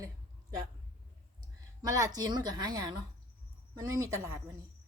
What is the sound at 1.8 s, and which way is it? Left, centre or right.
Speech, centre.